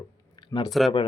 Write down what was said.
Narasaraopet.